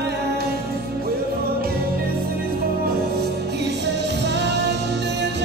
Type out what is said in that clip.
With forgiveness in his voice, he said, "Son, do you